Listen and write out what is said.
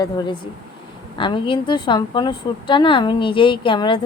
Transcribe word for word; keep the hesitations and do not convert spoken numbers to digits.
ধরেছি। আমি কিন্তু সম্পূর্ণ শ্যুটটা না আমি নিজেই ক্যামেরা।